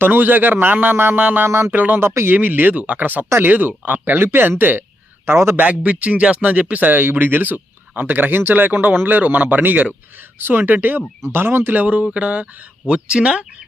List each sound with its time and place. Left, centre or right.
0.0 s a man's voice: right
0.9 s speech: right
1.5 s speech: right
1.7 s speech: right
2.0 s speech: right
2.3 s speech: right
2.7 s speech: right
5.2 s a man's voice: right
5.6 s speech: right
10.3 s a man's voice: right
11.7 s speech: right